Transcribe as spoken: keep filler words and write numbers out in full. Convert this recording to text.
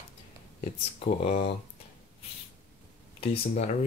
It's got a decent battery.